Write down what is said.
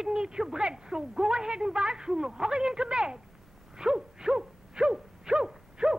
Didn't eat your bread, so go ahead and wash and hurry into bed. Shoo, shoo, shoo, shoo, shoo.